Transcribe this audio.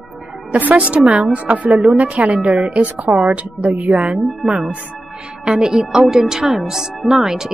The first month of the lunar calendar is called the Yuan month, and in olden times, night.